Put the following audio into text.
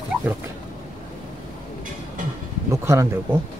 이렇게 녹화는 되고.